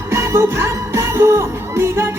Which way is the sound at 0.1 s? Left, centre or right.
Right.